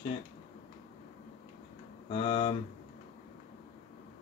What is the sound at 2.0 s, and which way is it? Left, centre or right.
Speech, left.